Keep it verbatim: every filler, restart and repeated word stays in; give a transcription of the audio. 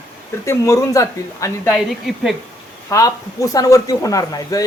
तर ते मरून जातील आणि डायरेक्ट इफेक्ट हा फुफ्फुसांवरती होणार नाही. जर.